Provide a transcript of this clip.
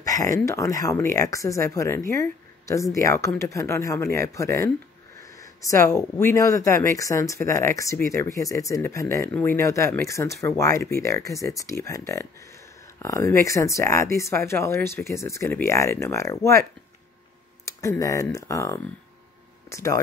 Depend on how many X's I put in here? Doesn't the outcome depend on how many I put in? So we know that that makes sense for that X to be there because it's independent, and we know that makes sense for Y to be there because it's dependent. It makes sense to add these $5 because it's going to be added no matter what. And then it's $1.